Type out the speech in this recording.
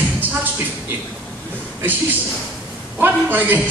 In touch with him. And she said, why do you want to get in